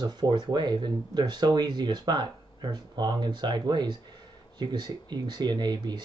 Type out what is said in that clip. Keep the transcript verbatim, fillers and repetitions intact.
A fourth wave, and they're so easy to spot. They're long and sideways. You can see you can see an A B.